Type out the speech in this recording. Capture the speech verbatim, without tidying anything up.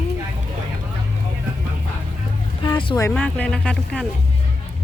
ผ้าสวยมากเลยนะคะทุกท่าน